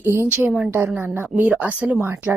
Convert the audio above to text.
ఏం చేయమంటారు నాన్న, మీరు అసలు మాట్లాడ.